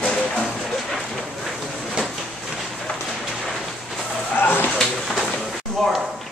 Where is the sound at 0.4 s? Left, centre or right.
Centre.